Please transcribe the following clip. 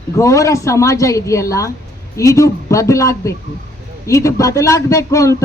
ಘೋರ ಸಮಾಜ ಇದೆಯಲ್ಲ, ಇದು ಬದಲಾಗಬೇಕು. ಇದು ಬದಲಾಗಬೇಕು ಅಂತ.